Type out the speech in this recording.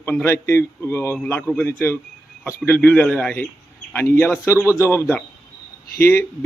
15 एक ते लाख रुपयांचं हॉस्पिटल बिल झालेलं आहे आणि याला सर्व जबाबदार हे.